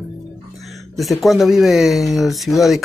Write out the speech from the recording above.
¿Desde cuándo vive en la ciudad de